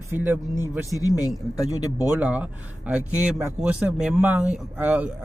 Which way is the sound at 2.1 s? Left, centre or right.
Centre.